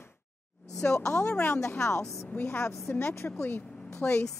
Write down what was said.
So all around the house, we have symmetrically placed